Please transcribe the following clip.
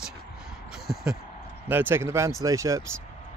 No taking the van today, Sheps.